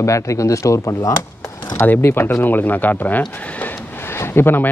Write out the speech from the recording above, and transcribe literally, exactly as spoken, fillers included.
பேட்டரிக்கு வந்து ஸ்டோர் பண்ணலாம். அதை எப்படி பண்ணுறதுன்னு உங்களுக்கு நான் காட்டுறேன். இப்போ நம்ம